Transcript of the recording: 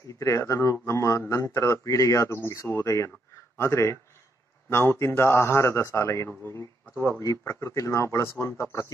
ಇದ್ದರೆ ಅದನ್ನು ನಮ್ಮ ನಂತರದ ಪೀಳಿಗೆ ಅದು ಮುಗಿಸುವುದೇ ಏನೋ. ಆದರೆ ನಾವು ತಿಂದ ಆಹಾರದ ಸಾಲ ಏನುವುದು ಅಥವಾ ಈ ಪ್ರಕೃತಿಯಲ್ಲಿ ನಾವು ಬಳಸುವಂಥ ಪ್ರತಿ.